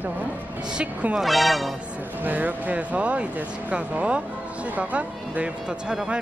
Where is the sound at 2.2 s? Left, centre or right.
Right.